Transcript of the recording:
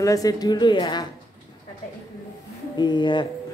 Selesai dulu ya. KTI dulu. Iya.